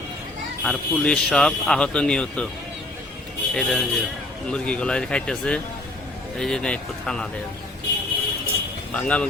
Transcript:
আর police সব আহত নিহত। এই দেখেন যে মুরগি গুলা খাইতেছে। এই যে এনায়েতপুর থানা দেখেন ভাঙ্গা।